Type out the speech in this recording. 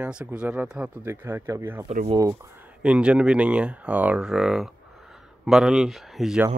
यहाँ से गुज़र रहा था तो देखा है कि अब यहाँ पर वो इंजन भी नहीं है और बहरहाल यहाँ।